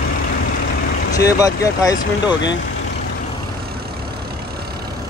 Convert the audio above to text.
6:28 हो गए।